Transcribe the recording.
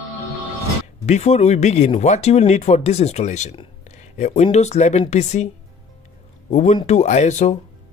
Before we begin, what you will need for this installation? A Windows 11 PC, Ubuntu ISO,